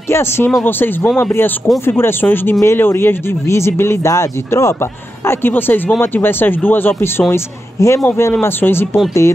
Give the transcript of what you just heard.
Aqui acima vocês vão abrir as configurações de melhorias de visibilidade. Tropa, aqui vocês vão ativar essas duas opções, remover animações e ponteiros.